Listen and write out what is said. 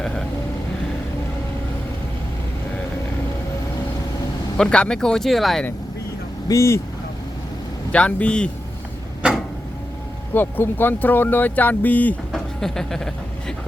คนขับแมคโครชื่ออะไรเนี่ย บีครับ บี จานบี ควบคุม control โดยจานบี